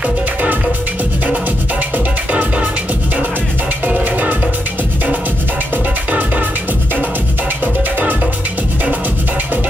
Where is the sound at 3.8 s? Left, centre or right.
Right.